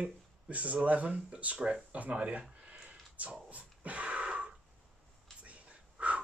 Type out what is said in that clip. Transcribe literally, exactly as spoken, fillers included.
This is eleven, but screw it, I've no idea. twelve.